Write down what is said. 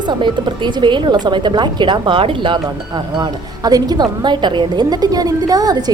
സമയത്ത്, പ്രത്യേകിച്ച് വെയിലുള്ള സമയത്ത് ബ്ലാക്ക് ഇടാൻ പാടില്ല എന്നാണ്. അതെനിക്ക് നന്നായിട്ടറിയാം. എന്നിട്ട് ഞാൻ എന്തിനാ അത്?